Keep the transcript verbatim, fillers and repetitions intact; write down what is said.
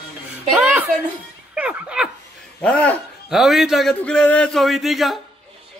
Pero eso no. Ah, Javita, ¿qué tú crees de eso, Vitica?